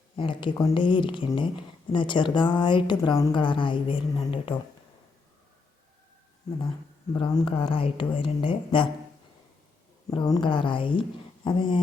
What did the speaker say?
ഇളക്കിക്കൊണ്ടേയിരിക്കണ്ടേ. പിന്നെ ചെറുതായിട്ട് ബ്രൗൺ കളറായി വരുന്നുണ്ട് കേട്ടോ. ഇതാ ബ്രൗൺ കളറായിട്ട് വരുന്നുണ്ട്. ഇതാ ബ്രൗൺ കളറായി. അപ്പോൾ ഞാൻ